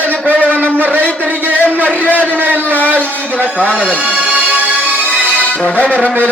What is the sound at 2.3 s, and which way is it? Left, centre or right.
A man's voice, right.